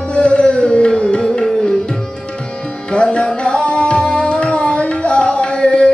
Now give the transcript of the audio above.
खलनाई आए।